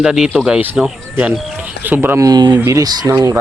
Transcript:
Dito guys, no. Yan. Sobrang bilis ng